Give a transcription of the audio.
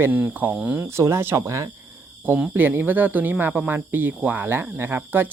เป็นของ Solar Shop ฮะ ผมเปลี่ยนอินเวอร์เตอร์ตัวนี้มาประมาณปีกว่าแล้วนะครับก็